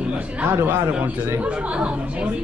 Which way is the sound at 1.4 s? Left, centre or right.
Right.